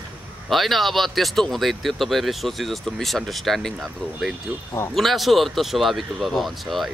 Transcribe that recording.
होइन, अब त्यस्तो हुँदैन थियो, तपाईँहरूले सोचे जस्तो मिसअन्डरस्ट्यान्डिङ हाम्रो हुँदैन थियो। गुनासोहरू त स्वाभाविक रूपमा रहन्छ।